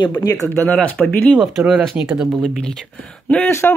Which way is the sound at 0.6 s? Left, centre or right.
Left.